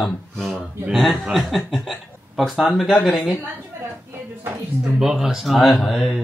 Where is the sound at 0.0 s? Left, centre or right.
Centre.